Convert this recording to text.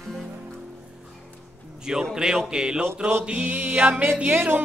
Yo creo que el otro día me dieron.